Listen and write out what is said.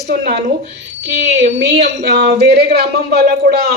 చేస్తున్నాను కి మీ వేరే గ్రామం వాళ్ళ కూడా.